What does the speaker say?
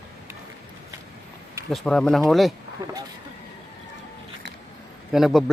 Mas marami ng huli. Yung nagbablog.